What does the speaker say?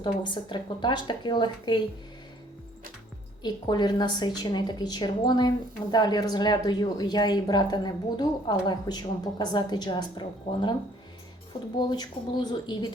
Сподобався трикотаж такий легкий. І колір насичений, такий червоний. Далі розглядаю, я її брати не буду, але хочу вам показати Jasper Conran футболочку, блузу і від